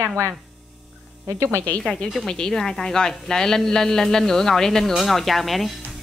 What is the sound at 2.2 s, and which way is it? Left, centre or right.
A woman's voice, centre.